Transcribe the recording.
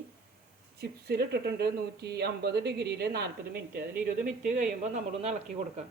ചിപ്സിലിട്ടിട്ടുണ്ട് 150 ഡിഗ്രിയിൽ 40 മിനിറ്റ്. അതിൽ 20 മിനിറ്റ് കഴിയുമ്പോൾ നമ്മളൊന്ന് ഇളക്കി കൊടുക്കാം.